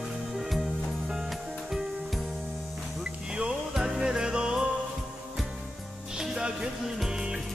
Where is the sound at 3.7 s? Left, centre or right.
Centre.